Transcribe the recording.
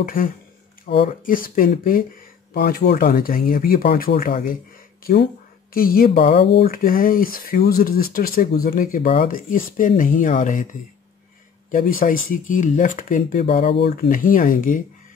है और इस पिन पे 5 वोल्ट आने चाहिए। अभी ये 5 वोल्ट आ गए, क्यों कि ये 12 वोल्ट जो है इस फ्यूज़ रजिस्टर से गुजरने के बाद इस पे नहीं आ रहे थे। जब इस आईसी की लेफ़्ट पिन पे 12 वोल्ट नहीं आएंगे।